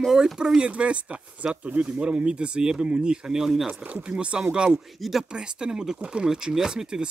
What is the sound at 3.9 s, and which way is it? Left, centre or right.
Speech, right.